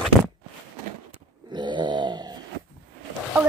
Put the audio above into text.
Okay.